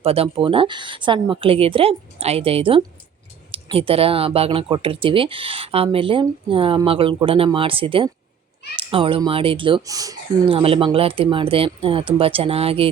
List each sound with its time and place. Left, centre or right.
0.0 s speech: right